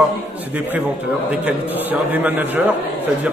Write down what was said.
C'est des préventeurs, des qualiticiens, des managers, c'est-à-dire.